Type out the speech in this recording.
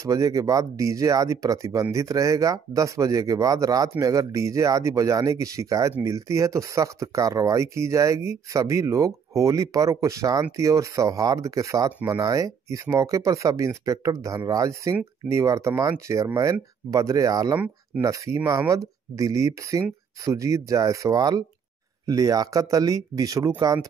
बजे के बाद डीजे आदि प्रतिबंधित रहेगा। 10 बजे के बाद रात में अगर डीजे आदि बजाने की शिकायत मिलती है तो सख्त कार्रवाई की जाएगी। सभी लोग होली पर्व को शांति और सौहार्द के साथ मनाएं। इस मौके पर सब इंस्पेक्टर धनराज सिंह, निवर्तमान चेयरमैन बदरे आलम, नसीम अहमद, दिलीप सिंह, सुजीत जायसवाल, लियाकत अली, विष्णुकांत।